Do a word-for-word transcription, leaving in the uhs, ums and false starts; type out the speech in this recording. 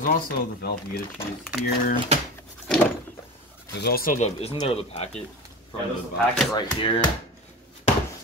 There's also the Velveeta cheese here. There's also the, isn't there the packet? From yeah, there's the packet right here.